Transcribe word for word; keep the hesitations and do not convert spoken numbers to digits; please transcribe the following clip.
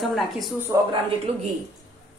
નાખીશું સો ગ્રામ જેટલું ઘી.